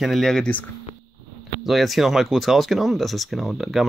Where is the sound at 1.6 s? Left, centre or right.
Centre.